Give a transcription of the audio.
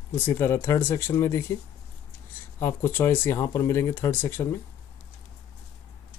उसी तरह third section में देखिए, आपको चॉइस यहाँ पर मिलेंगे थर्ड सेक्शन में।